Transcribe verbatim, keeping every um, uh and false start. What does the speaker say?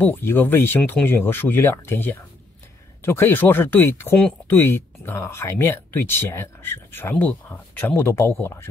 部一个卫星通讯和数据链天线，就可以说是对空、对啊海面、对潜是全部啊全部都包括了。这。